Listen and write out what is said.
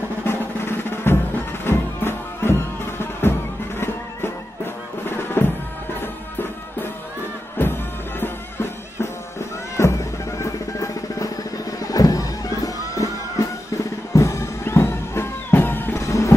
(no speech)